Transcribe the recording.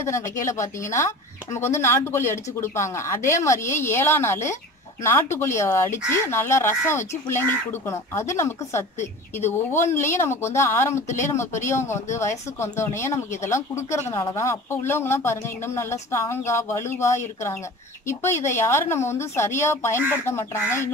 தினம் கையில பாத்தீங்கன்னா நமக்கு வந்து நாட்டுக்கோழி அடிச்சு கொடுப்பாங்க. அதே மாதிரியே 7ஆம் நாள் நாட்டுக்கோழியை அடிச்சு நல்லா ரசம் வச்சு பிள்ளைங்களுக்கு கொடுக்கணும். அது நமக்கு சத்து. இது ஒவ்வொன்றுலயும் நமக்கு வந்து ஆரம்பத்திலேயே நம்ம பெரியவங்க வந்து வயசுக்கு வந்தோடனே நமக்கு இதெல்லாம் கொடுக்கறதுனாலதான் அப்ப உள்ளவங்க எல்லாம் பாருங்க இன்னும் நல்லா ஸ்ட்ராங்கா வலுவா இருக்கிறாங்க. இப்ப இதை யாரும் நம்ம வந்து சரியா பயன்படுத்த மாட்டாங்க.